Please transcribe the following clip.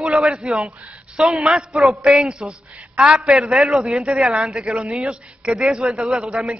Anguloversión son más propensos a perder los dientes de adelante que los niños que tienen su dentadura totalmente.